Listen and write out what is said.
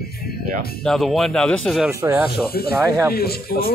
Yeah. Now this is at a straight axle, but I have a